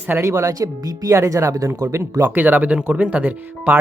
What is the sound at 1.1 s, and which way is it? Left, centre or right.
Speech, right.